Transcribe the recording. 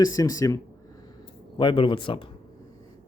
77. Viber, WhatsApp.